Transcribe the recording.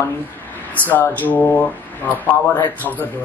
इसका जो पावर है 1000।